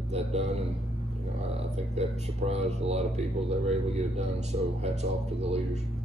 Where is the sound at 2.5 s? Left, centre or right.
Right.